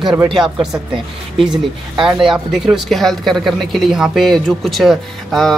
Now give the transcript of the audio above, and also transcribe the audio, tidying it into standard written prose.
घर बैठे आप कर सकते हैं ईजिली। एंड आप देख रहे हो इसके हेल्थ केयर करने के लिए यहाँ पे जो कुछ।